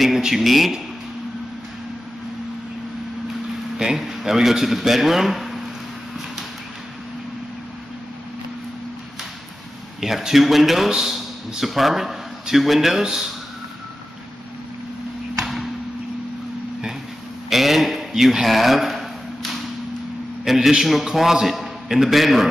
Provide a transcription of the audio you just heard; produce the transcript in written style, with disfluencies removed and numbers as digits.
That you need. Okay, now we go to the bedroom. You have two windows in this apartment, two windows. Okay, and you have an additional closet in the bedroom.